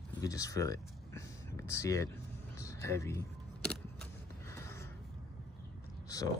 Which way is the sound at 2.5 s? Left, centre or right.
Centre.